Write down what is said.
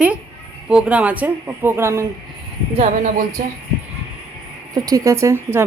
Programme আছে, ও প্রোগ্রামে যাবে না বলছে, তো ঠিক আছে যাবে।